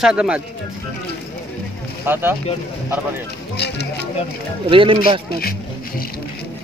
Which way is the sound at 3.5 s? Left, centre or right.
Left.